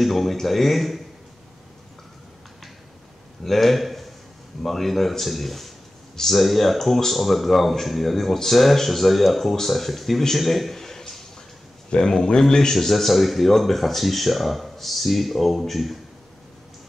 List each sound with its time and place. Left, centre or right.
0.0 s a man's voice: centre
3.4 s a man's voice: centre